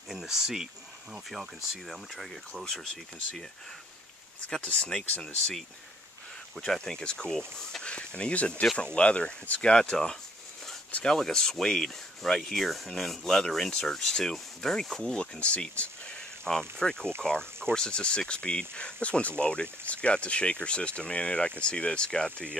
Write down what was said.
In the seat, I don't know if y'all can see that. I'm gonna try to get closer so you can see it. It's got the snakes in the seat, which I think is cool. And they use a different leather. It's got like a suede right here, and then leather inserts too. Very cool looking seats. Very cool car. Of course, it's a 6-speed. This one's loaded. It's got the shaker system in it. I can see that it's got the